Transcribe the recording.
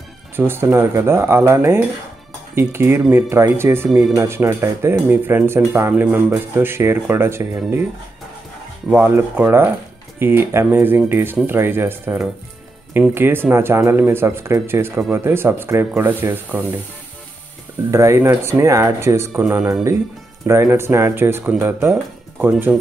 చూస్తున్నారు కదా, అలానే ఈ కీర్ మీరు ట్రై చేసి మీకు నచ్చినట్టయితే మీ friends and family మెంబర్స్తో షేర్ కూడా చేయండి. వాళ్ళకు కూడా ఈ అమేజింగ్ టేస్ట్ని ట్రై చేస్తారు. ఇన్ కేస్ నా ఛానల్ని మీరు సబ్స్క్రైబ్ చేసుకోకపోతే సబ్స్క్రైబ్ కూడా చేసుకోండి. డ్రై నట్స్ని యాడ్ చేసుకున్నానండి. డ్రై నట్స్ని యాడ్ చేసుకున్న తర్వాత కొంచెం